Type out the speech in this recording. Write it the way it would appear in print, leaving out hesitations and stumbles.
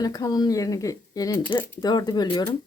Böyle kalın yerine gelince dörde bölüyorum.